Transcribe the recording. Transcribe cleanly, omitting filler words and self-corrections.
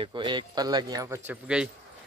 देखो एक पलक यहाँ पर छुप गई।